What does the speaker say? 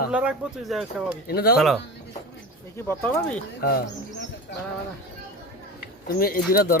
খোলা রাখবো, তুই যাই খাওয়াবি। এনে দাও। ভালো। কি বত্তা পাবি? হ্যাঁ, তুমি এই দুটা ধরো।